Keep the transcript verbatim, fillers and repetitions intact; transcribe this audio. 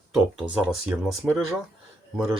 Тобто зараз є в нас мережа. Мережа.